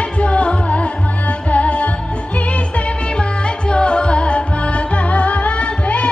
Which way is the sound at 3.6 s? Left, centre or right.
Left.